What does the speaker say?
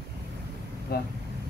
Vâng.